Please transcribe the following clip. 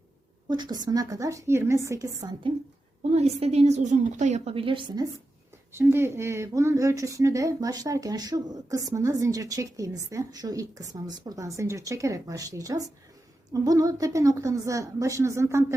Uç kısmına kadar 28 santim. Bunu istediğiniz uzunlukta yapabilirsiniz. Şimdi bunun ölçüsünü de başlarken şu kısmını zincir çektiğimizde, şu ilk kısmımız, buradan zincir çekerek başlayacağız. Bunu tepe noktanıza, başınızın tam